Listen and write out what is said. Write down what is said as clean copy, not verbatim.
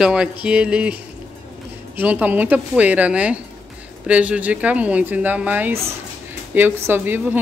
Então aqui ele junta muita poeira, né? Prejudica muito, ainda mais eu que só vivo